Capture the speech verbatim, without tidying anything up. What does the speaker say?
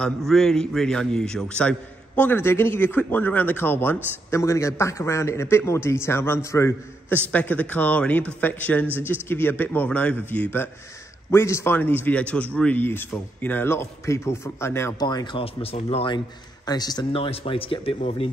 Um, really, really unusual. So what I'm gonna do, I'm gonna give you a quick wander around the car once, then we're gonna go back around it in a bit more detail, run through the spec of the car, any imperfections, and just give you a bit more of an overview. But we're just finding these video tours really useful. You know, a lot of people from, are now buying cars from us online, and it's just a nice way to get a bit more of an